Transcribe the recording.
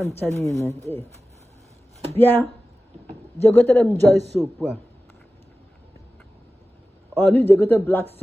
Ncha niile. Bịa jee gotere m Joy soap a. Ọ na ije gote black.